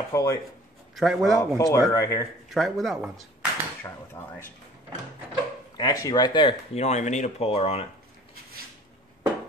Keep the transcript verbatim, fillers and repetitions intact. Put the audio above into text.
Pull it. Try it without ones, uh, puller bud. Right here. Try it without ones. Try it without, actually. Actually, right there. You don't even need a puller on it.